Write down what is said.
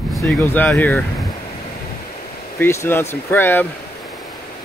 Seagulls out here feasting on some crab.